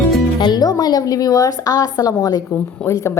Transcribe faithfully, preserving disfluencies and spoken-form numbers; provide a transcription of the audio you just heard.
Hello my lovely viewers, আসসালামু আলাইকুম, welcome.